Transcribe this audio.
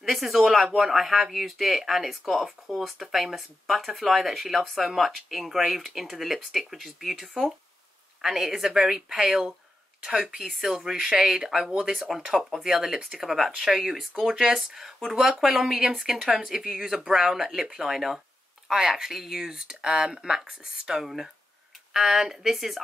This is All I Want. I have used it, and it's got, of course, the famous butterfly that she loves so much engraved into the lipstick, which is beautiful. And it is a very pale, taupey, silvery shade. I wore this on top of the other lipstick I'm about to show you. It's gorgeous. Would work well on medium skin tones if you use a brown lip liner. I actually used MAC's Stone. And this is